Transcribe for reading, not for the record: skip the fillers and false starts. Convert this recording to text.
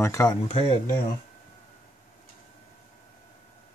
My cotton pad now.